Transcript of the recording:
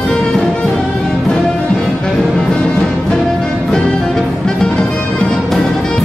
(no speech)